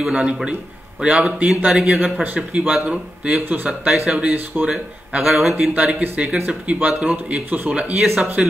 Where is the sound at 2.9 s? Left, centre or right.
Centre.